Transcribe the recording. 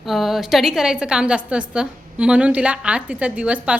Study करायचं काम जास्त असतं, म्हणून तिला आज तिचा दिवस पास.